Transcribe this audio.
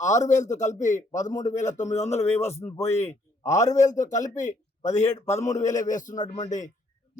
6,000తో కలిపి 13,900 వేయవలసింది పోయి 6,000తో కలిపి 13,000 వేస్తున్నటువంటి.